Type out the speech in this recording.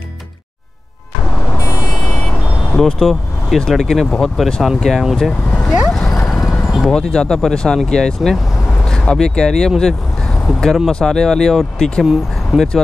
दोस्तों इस लड़की ने बहुत परेशान किया है मुझे, क्या? बहुत ही ज़्यादा परेशान किया है इसने। अब ये कह रही है मुझे गर्म मसाले वाली और तीखे मिर्च वाली।